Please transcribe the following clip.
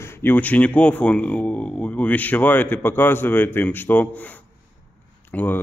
И учеников он увещевает и показывает им, что